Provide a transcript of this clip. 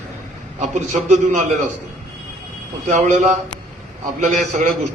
आपण शब्द देऊन आलेला असतो. मग त्यावेळेला आपल्याला या सगळ्या गोष्टी.